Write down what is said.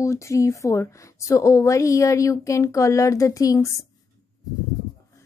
3, 4. So over here you can color the things.